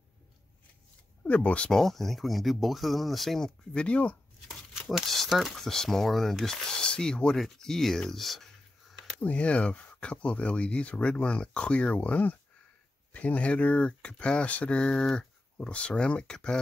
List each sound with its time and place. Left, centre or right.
1.2 s speech: left
1.7 s speech: centre
3.7 s speech: left
4.9 s speech: centre
9.2 s speech: left